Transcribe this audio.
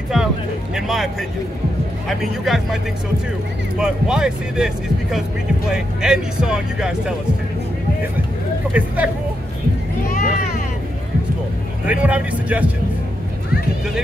Talented, in my opinion. I mean, you guys might think so too, but why I say this is because we can play any song you guys tell us to. Isn't that cool? Yeah. It's cool. Does anyone have any suggestions? Does